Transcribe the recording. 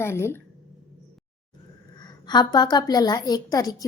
चालेल. हा पाक आपल्याला 1 तारीख.